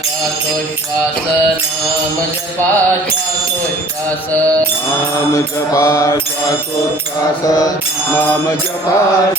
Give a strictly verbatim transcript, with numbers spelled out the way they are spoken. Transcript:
श्वासोश्वास नाम जपा श्वासोश्वास. नाम जपा श्वासोच्छ्वास, नाम जपा.